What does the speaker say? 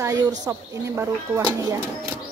Sayur sop ini baru kuahnya ya.